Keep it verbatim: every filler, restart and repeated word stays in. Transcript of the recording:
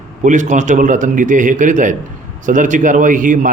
Police constable Ratan गीते हे करीत आहेत. सदरची कारवाई ही.